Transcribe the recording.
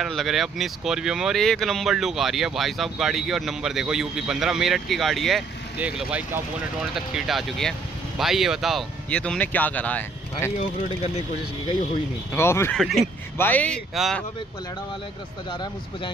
लग रहे हैं अपनी स्कॉर्पियो में और एक नंबर लुक आ रही है भाई साहब गाड़ी की। और नंबर देखो UP 15 Meerut की गाड़ी है। देख लो भाई क्या बोनेट वोनेट तक सीट आ चुकी है। भाई ये बताओ ये तुमने क्या करा है? भाई ऑफ रोडिंग करने की कोशिश की गई, हुई नहीं। ऑफ रोडिंग भाई। अब एक पलेड़ा वाला एक रास्ता जा रहा है, हम उस पर जाएंगे।